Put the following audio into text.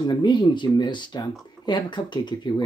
The meetings you missed, hey, have a cupcake if you wish.